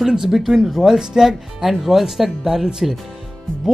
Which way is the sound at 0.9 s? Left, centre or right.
Centre.